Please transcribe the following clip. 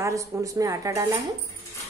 4 spoon उसमें आटा डाला है।